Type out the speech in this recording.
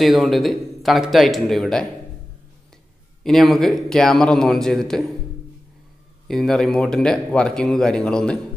ചെയ്തുകൊണ്ട് ഇത് കണക്റ്റ് ആയിട്ടുണ്ട് ഇവിടെ. ഇനി നമുക്ക് ക്യാമറ ഒന്ന് ഓൺ ചെയ്തിട്ട് ഇതിന്റെ റിമോട്ടിന്റെ വർക്കിങ്ങും കാര്യങ്ങളൊന്ന്